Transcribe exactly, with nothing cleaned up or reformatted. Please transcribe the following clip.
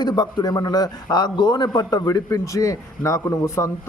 భక్తుడు ఏమన్నాడు? ఆ గోనె పట్ట విడిపించి నాకు నువ్వు సంతో.